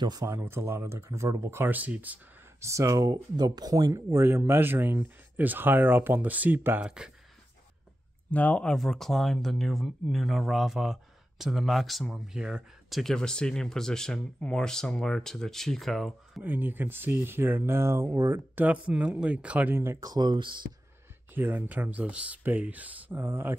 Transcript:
You'll find with a lot of the convertible car seats. So the point where you're measuring is higher up on the seat back. Now I've reclined the Nuna Rava to the maximum here to give a seating position more similar to the Chicco. And you can see here now we're definitely cutting it close here in terms of space. I